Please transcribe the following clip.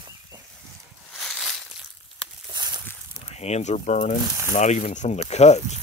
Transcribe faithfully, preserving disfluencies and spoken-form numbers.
My hands are burning, not even from the cuts.